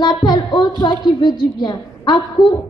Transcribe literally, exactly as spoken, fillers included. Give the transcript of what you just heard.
Appelle, ô toi qui veux du bien, accours.